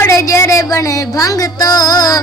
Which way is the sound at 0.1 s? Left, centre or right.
Left.